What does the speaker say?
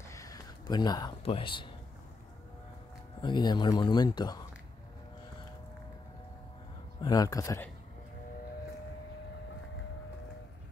Pues nada, pues aquí tenemos el monumento a los Alcázares.